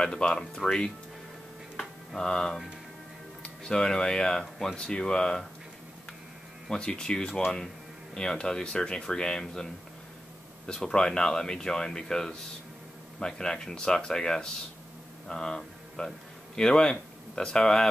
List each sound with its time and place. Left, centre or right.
0.0 s speech: left
1.8 s a sound: centre
3.4 s speech: centre
6.7 s speech: centre
10.7 s speech: centre